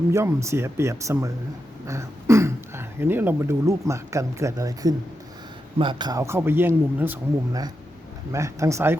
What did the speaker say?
ย่อมเสียเปรียบเสมอนะ ทีนี้เรามาดูรูปหมากกันเกิดอะไรขึ้น หมากขาวเข้าไปแย่งมุมทั้งสองมุมนะเห็นไหมทั้งซ้าย